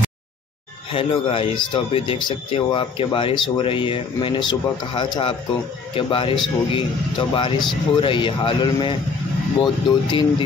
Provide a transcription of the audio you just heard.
Hello guys, तो अभी देख सकते हो आपके बारिश हो रही है। मैंने सुबह कहा था आपको कि बारिश होगी, तो बारिश हो रही है। हालोल में बहुत 2-3 दिन।